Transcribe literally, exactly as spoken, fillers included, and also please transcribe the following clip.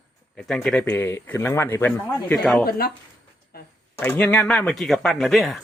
ก็จังจะได้ไปขึ้นรางวัลให้เพิ่นคือเก่า เพิ่นเนาะ ไปเฮียนงานมากเมื่อกี้กับปั้นแล้วเด้